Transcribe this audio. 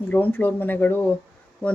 Ground floor ಮನೆಗಳು.